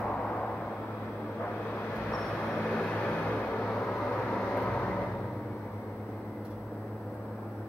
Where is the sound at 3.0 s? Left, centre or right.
Left.